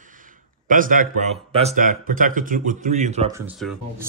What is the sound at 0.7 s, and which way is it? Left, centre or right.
A man's voice, right.